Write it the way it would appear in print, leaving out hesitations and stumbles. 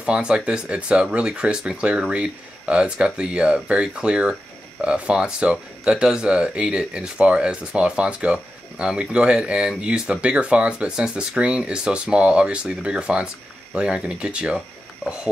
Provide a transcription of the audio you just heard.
Fonts like this, it's really crisp and clear to read. It's got the very clear fonts, so that does aid it as far as the smaller fonts go. We can go ahead and use the bigger fonts, but since the screen is so small, obviously the bigger fonts really aren't going to get you a whole